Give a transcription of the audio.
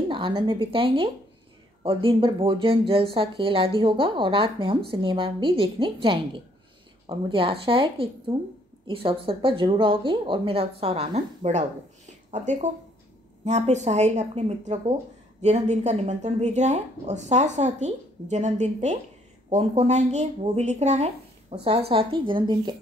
आनंद में बिताएंगे और दिन भर भोजन, जलसा, खेल आदि होगा और रात में हम सिनेमा भी देखने जाएंगे। और मुझे आशा है कि तुम इस अवसर पर जरूर आओगे और मेरा उत्साह और आनंद बढ़ाओगे। अब देखो यहाँ पे साहिल अपने मित्र को जन्मदिन का निमंत्रण भेज रहा है और साथ साथ ही जन्मदिन पे कौन कौन आएंगे वो भी लिख रहा है और साथ साथ ही जन्मदिन के।